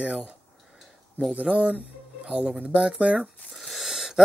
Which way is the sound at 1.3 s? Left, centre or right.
Right.